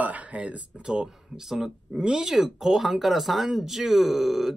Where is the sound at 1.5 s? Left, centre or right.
Centre.